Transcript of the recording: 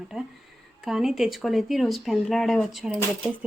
కానీ తెచ్చుకోలేదు. ఈరోజు పెందలాడే వచ్చాడని చెప్పేసి.